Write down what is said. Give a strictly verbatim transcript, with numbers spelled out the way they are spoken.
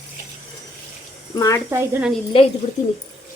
ಮಾಡ್ತಾ ಇದ್ರೆ ನಾನು ಇಲ್ಲೇ ಇದ್ಬಿಡ್ತೀನಿ.